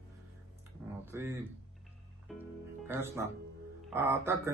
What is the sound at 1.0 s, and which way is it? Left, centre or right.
Speech, centre.